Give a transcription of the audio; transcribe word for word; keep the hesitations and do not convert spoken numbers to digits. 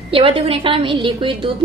এবার দেখুন এখানে আমি লিকুইড দুধ।